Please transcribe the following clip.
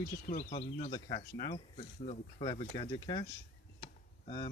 We just come up on another cache now, a little clever gadget cache.